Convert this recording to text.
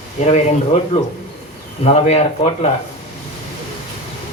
22 రోడ్లు 46 కోట్ల.